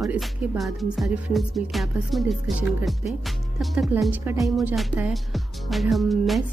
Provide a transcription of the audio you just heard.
और इसके बाद हम सारे फ्रेंड्स मिलकर आपस में डिस्कशन करते हैं। तब तक लंच का टाइम हो जाता है और हम मेस।